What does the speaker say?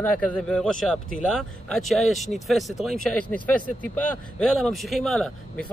כזה בראש הפתילה, עד שהאש נתפסת, רואים שהאש נתפסת טיפה, ויאללה, ממשיכים הלאה.